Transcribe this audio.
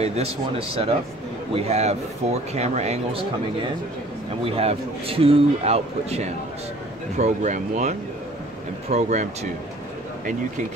This one is set up, we have 4 camera angles coming in, and we have 2 output channels, program 1 and program 2. And you can